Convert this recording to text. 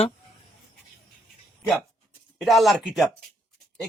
কিতাব, এটা আল্লাহর কিতাব। এই।